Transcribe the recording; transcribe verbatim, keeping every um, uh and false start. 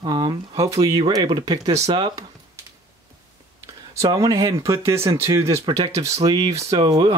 Um, hopefully you were able to pick this up. So I went ahead and put this into this protective sleeve so